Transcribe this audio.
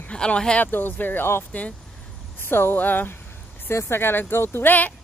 I don't have those very often. So since I got to go through that,